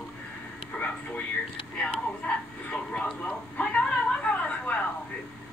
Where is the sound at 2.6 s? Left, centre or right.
Centre.